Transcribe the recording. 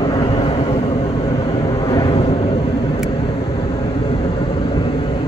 (no speech)